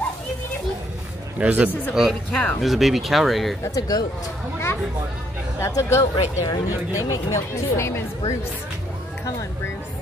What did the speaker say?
This is a baby cow. There's a baby cow right here. That's a goat. That's a goat right there, and they make milk too. His name is Bruce. Come on, Bruce.